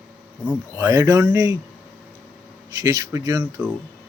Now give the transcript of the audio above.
কোনো ভয় ডর নেই। শেষ পর্যন্ত।